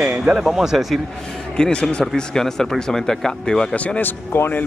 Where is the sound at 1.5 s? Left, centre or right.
Centre.